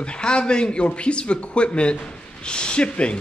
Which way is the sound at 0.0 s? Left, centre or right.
Left.